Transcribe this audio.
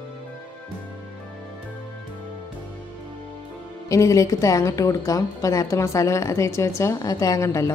ഇനി ഇതിലേക്ക് തേങ്ങ ഇട്ട് കൊടുക്കാം. ഇപ്പോൾ നേരത്തെ മസാല തേച്ച് വെച്ച തേങ്ങ ഉണ്ടല്ലോ,